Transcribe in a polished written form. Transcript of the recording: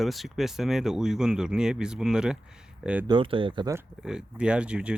Karışık beslemeye de uygundur. Niye? Biz bunları 4 aya kadar diğer civciv